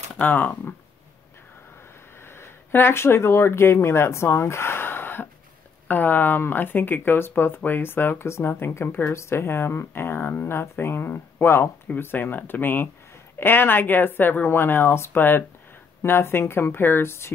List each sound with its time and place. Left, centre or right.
0.2 s speech: left
2.2 s speech: left
9.1 s speech: left
12.0 s speech: left